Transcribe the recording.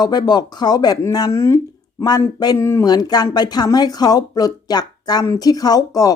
ไปบอกเขาแบบนั้น มันเป็นเหมือนการไปทำให้เขาปลดจากกรรมที่เขาก่อ